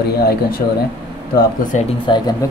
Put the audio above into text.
रही है, icon show हो रहे हैं, तो आपको सेटिंग्स आइकन पे।